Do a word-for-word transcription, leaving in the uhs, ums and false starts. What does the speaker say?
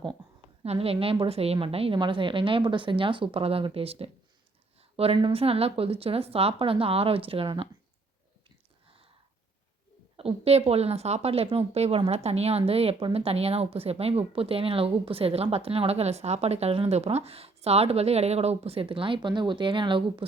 நான் வந்து வெங்காயம் போட்டு செய்ய மாட்டேன். இது மாதிரி செய்ய வெங்காயம் போட்டு செஞ்சாலும் சூப்பராக தான் இருக்கும் டேஸ்ட்டு. ஒரு ரெண்டு நிமிஷம் நல்லா கொதிச்சோன்னே சாப்பாடு வந்து ஆற வச்சுருக்கேன் நான். உப்பே போடல. நான் சாப்பாட்டில் எப்பவும் உப்பே போட மாட்டேன். தனியாக வந்து எப்போதுமே தனியாக தான் உப்பு சேர்ப்பேன். இப்போ உப்பு தேவையான அளவுக்கு உப்பு சேர்த்துக்கலாம். பத்தலைனா கூட சாப்பாடு கிளறினதுக்கப்புறம் சாப்பிட்டு பார்த்து இடையில கூட உப்பு சேர்த்துக்கலாம். இப்போ வந்து தேவையான அளவுக்கு உப்பு.